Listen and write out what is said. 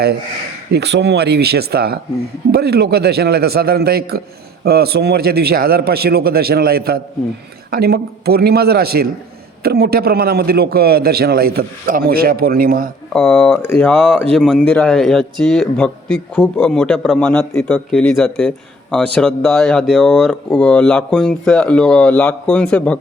आहे. एक सोमवारी विशेषतः बरेच लोक दर्शनाला येतात. साधारणतः एक सोमवारच्या दिवशी 1500 लोक दर्शनाला येतात आणि मग पौर्णिमा जर असेल तर मोठ्या प्रमाणामध्ये लोक दर्शनाला येतात, अमावस्या, पौर्णिमा. ह्या जे मंदिर आहे ह्याची भक्ती खूप मोठ्या प्रमाणात इथं केली जाते. श्रद्धा ह्या देवावर लाखोंचे भक्त.